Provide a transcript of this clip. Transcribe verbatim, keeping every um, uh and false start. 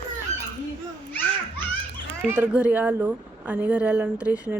नंतर घरी आलो आणि घरी आल्यानंतर इशूने.